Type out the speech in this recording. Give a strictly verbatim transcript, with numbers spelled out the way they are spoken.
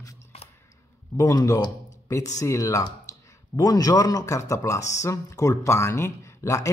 Bondo, Pezzella, Buongiorno, Carta Plus, Colpani, la.